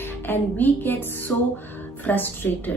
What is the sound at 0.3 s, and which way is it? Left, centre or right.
A woman's voice, left.